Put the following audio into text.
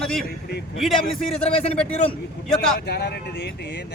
EWC reservation పెట్టిరు. ఈ యొక్క జానారెడ్డిది ఏంటి?